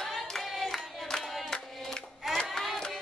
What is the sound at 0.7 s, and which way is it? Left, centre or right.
Singing, centre.